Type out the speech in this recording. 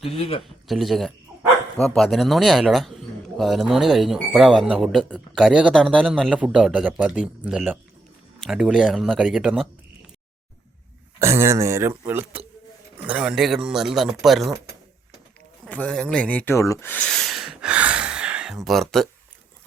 Chilli chicken. അപ്പോൾ 11 മണിയായല്ലോടാ, 11 മണി കഴിഞ്ഞു. ഇപ്പോഴാണ് വന്ന ഫുഡ്. കറിയൊക്കെ തണുത്താലും നല്ല ഫുഡാണ് കേട്ടോ, ചപ്പാത്തിയും ഇതെല്ലാം അടിപൊളിയാണ്. ഞങ്ങളെന്നാൽ കഴിക്കട്ടെന്നാ. അങ്ങനെ നേരം വെളുത്ത്. ഇന്നലെ വണ്ടിയൊക്കെ കിടന്ന് നല്ല തണുപ്പായിരുന്നു. ഇപ്പോൾ ഞങ്ങൾ എണീറ്റേ ഉള്ളൂ. പുറത്ത്.